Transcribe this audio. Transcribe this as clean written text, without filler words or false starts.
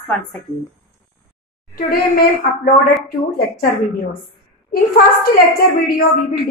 Once again. Today ma'am uploaded two lecture videos. In first lecture video, we will